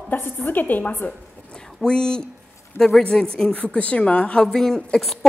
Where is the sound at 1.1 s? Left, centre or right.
Centre.